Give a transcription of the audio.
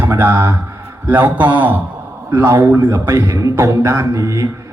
ธรรมดา แล้วก็ เราเหลือไปเห็นตรงด้านนี้